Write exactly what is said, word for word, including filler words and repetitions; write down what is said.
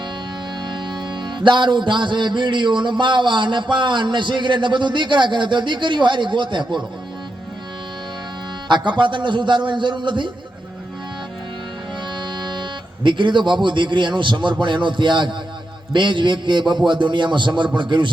દારૂ ઢાંસે, બીડીઓ ને માવા ને પાન ને સિગરેટ ને બધું દીકરા કરે, તો દીકરીઓ હારી ગોતે. બોલો, આ કપાતરને સુધારવાની જરૂર નથી? દીકરી તો બાપુ દીકરી, એનું સમર્પણ, એનો ત્યાગ. બે જ વ્યક્તિએ બાપુ આ દુનિયામાં સમર્પણ કર્યું છે.